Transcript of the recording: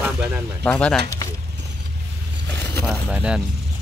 Prambanan, Mas. Prambanan. Prambanan.